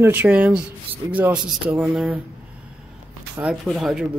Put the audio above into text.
The trans exhaust is still in there. I put hydro.